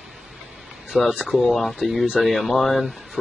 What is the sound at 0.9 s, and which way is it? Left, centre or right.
Speech, right.